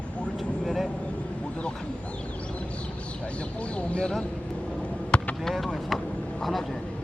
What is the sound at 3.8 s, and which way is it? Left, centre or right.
Speech, left.